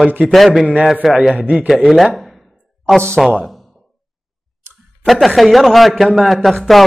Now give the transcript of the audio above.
والكتاب النافع يهديك إلى الصواب. فتخيرها كما تختار.